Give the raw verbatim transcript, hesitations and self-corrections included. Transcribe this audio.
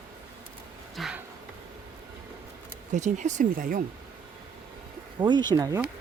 자, 거진했습니다. 용. 보이시나요?